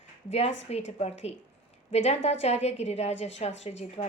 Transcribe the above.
વ્યાસપીઠ પરથી વેદાંતાચાર્ય ગિરિરાજ શાસ્ત્રીજી દ્વારા.